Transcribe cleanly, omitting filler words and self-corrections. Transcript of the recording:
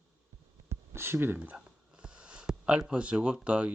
10이 됩니다. 알파 제곱 더하기.